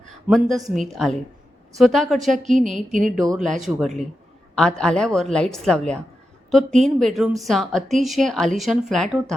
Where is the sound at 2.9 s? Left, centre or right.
Right.